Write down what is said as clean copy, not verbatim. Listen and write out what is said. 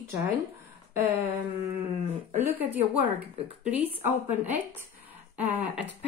Ćwiczeń. Look at your workbook, please open it at